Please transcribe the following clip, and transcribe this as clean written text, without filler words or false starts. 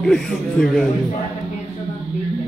Che.